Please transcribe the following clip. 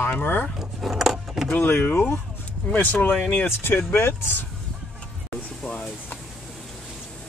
Primer, glue, miscellaneous tidbits. Supplies.